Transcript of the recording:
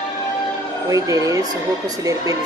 O endereço, Rua Conselheiro Belisário.